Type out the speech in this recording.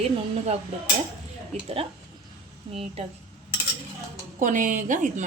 ನುಣ್ಣಗಾಗ್ಬಿಡುತ್ತೆ. ಈ ಥರ ನೀಟಾಗಿ ಕೊನೆಗೆ ಇದು.